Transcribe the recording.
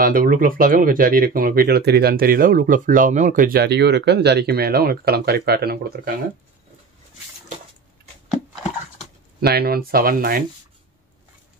அந்த உள்ளுக்குள்ள ஃபுல்லாகவே உங்களுக்கு ஜரி இருக்குது. உங்களுக்கு வீடியோவில் தெரியுதான்னு தெரியல. உள்ளுக்குள்ள ஃபுல்லாகவுமே உங்களுக்கு ஜரியும் இருக்குது. அந்த ஜரிக்கு மேலே உங்களுக்கு கலம்காரி பேட்டர்னும் கொடுத்துருக்காங்க. 9179.